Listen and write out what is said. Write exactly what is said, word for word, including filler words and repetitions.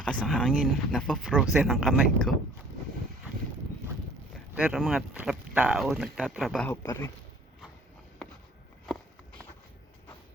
Lakas ng hangin, napo-frozen ang kamay ko. Pero mga tao nagtatrabaho pa rin.